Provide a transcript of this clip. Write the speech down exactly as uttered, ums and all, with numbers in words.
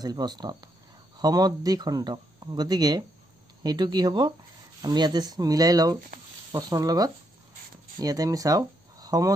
আছিল প্ৰশ্নত, সমদ্বিখণ্ডক। গতিকে সেইটো কি হ'ব? আমি ইয়াতে মিলাই লওঁ প্ৰশ্নৰ লগত। ইয়াতে আমি চাওঁ সম।